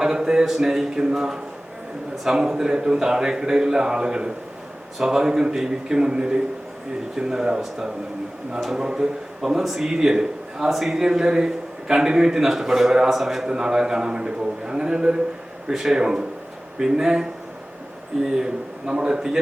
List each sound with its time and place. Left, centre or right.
0.0 s a man's voice: centre